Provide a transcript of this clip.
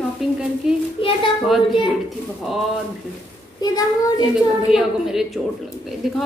Shopping करके बहुत भीड़ थी, बहुत भीड़। ये देखो भैया को मेरे चोट लग गई, दिखाओ।